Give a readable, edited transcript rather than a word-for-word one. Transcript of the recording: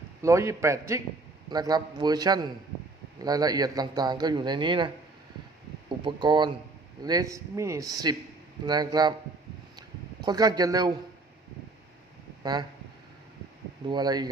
128 จิกนะครับ เวอร์ชั่น รายละเอียดต่างๆ ก็อยู่ในนี้นะ อุปกรณ์ Redmi 10 นะครับ ค่อนข้างจะเร็ว นะ ดูอะไรอีก